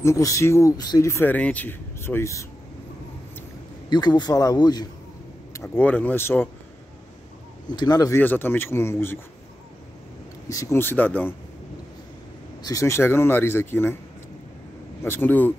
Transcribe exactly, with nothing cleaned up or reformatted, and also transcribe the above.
Não consigo ser diferente, só isso. E o que eu vou falar hoje, agora, não é só... Não tem nada a ver exatamente como músico, e sim como cidadão. Vocês estão enxergando o nariz aqui, né? Mas quando eu